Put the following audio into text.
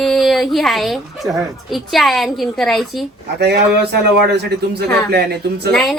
ही आहे, इच्छा आहे आणखीन करायची. आता या व्यवसायाला वाढवण्यासाठी तुमचं काय प्लॅन आहे तुमचं? नाही.